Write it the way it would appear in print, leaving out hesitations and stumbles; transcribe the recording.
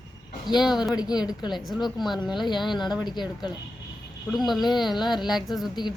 ஏன் அவர் நடவடிக்கையும் எடுக்கலை? செல்வகுமார் மேலே ஏன் நடவடிக்கை எடுக்கலை? குடும்பமே எல்லாம் ரிலாக்ஸாக சுற்றிக்கிட்டு.